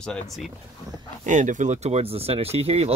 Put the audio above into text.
Side seat. And if we look towards the center seat here, you've